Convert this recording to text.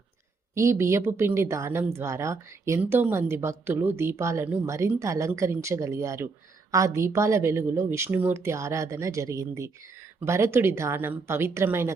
ఈ బియ్యపు పిండి దానం ద్వారా ఎంతోమంది భక్తులు దీపాలను మరింత అలంకరించగలిగారు. ఆ దీపాల వెలుగులో విష్ణుమూర్తి ఆరాధన జరిగింది. భరతుడి దానం పవిత్రమైన.